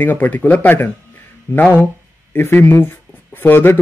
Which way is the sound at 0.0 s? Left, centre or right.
Left.